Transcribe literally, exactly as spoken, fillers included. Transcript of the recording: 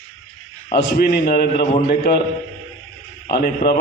अश्विनी नरेंद्र भोंडेकर आणि प्रभा.